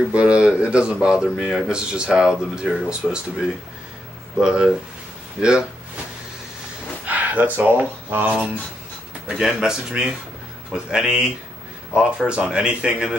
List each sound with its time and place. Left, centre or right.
0.1 s speech: centre
7.1 s speech: right
9.3 s speech: centre